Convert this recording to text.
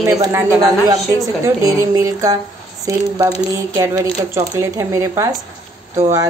मैं बनाने वाली हूँ, आप देख सकते हो डेयरी मिल्क का सिल्क बबली कैडबरी का चॉकलेट है मेरे पास। तो आज।